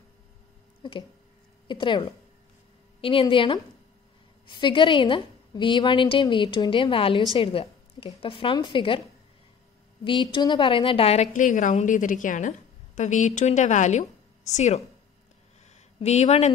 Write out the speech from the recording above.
Okay, ഇത്രയേ ഉള്ളൂ. ഇനി എന്ത് ചെയ്യണം? ഫിഗറിൽ നിന്ന് V1-ന്റെയും V2-ന്റെയും വാല്യൂസ് എഴുതുക. ഓക്കെ, അപ്പോൾ from figure V2 എന്ന് പറയുന്ന ഡയറക്റ്റ്ലി ഗ്രൗണ്ട് ചെയ്തിരിക്കുകയാണ്. അപ്പോൾ V2-ന്റെ വാല്യൂ 0, V1.